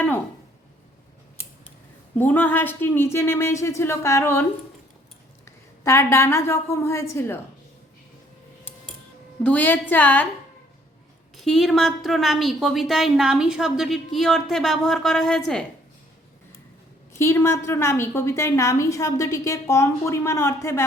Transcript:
বুনো হাঁসটি নিচে নেমে এসেছিল কারণ তার ডানা জখম হয়েছিল। 2-4, ক্ষীর মাত্র নামি কবিতায় নামি শব্দটির কী অর্থে ব্যবহার করা হয়েছে? ক্ষীর মাত্র নামি কবিতায় নামি শব্দটিকে কম পরিমাণ অর্থে।